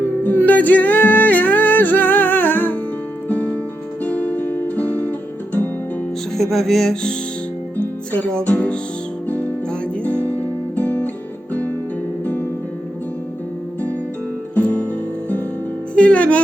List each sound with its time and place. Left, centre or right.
0.3 s music: left
6.3 s music: centre; by 8.8 s left
10.8 s music: left
12.2 s music: left
14.6 s music: centre
16.0 s speech: centre